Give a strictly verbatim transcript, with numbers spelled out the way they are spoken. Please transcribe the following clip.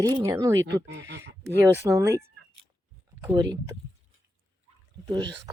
Коріння. Ну і тут є основний корінь. Дуже.